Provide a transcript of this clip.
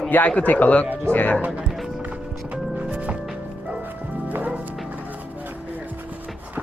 Yeah, I could take a look. Yeah.